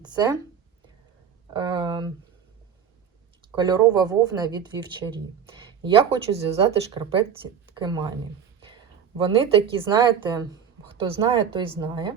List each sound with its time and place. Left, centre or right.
0.0 s speech: centre
1.5 s speech: centre
3.5 s speech: centre
9.1 s speech: centre